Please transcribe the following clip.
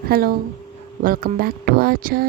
Hello, welcome back to our channel.